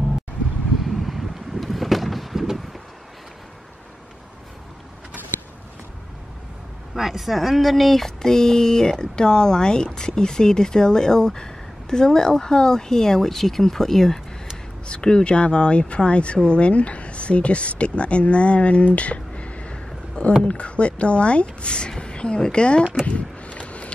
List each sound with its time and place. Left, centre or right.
0.7 s boat: centre
7.0 s speech: centre
8.3 s speech: centre
14.9 s a woman's voice: left
18.9 s a sound: left
20.4 s a woman's voice: left
23.0 s a sound: left